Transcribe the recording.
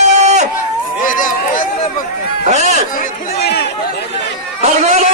हा.